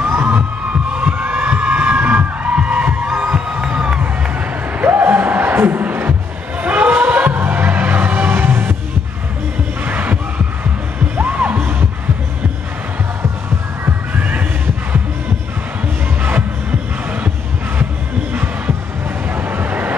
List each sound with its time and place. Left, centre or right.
0.1 s heart sounds: right
0.9 s heart sounds: right
1.6 s crowd: right
2.5 s a sound: right
3.7 s crowd: right
4.7 s music: right
9.8 s heart sounds: right
11.1 s music: right
13.8 s music: right
16.2 s heart sounds: right
18.3 s music: right
19.3 s a sound: right